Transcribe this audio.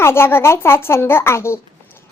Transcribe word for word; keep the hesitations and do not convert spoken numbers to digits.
भाज्या बघायचा छंद आहे.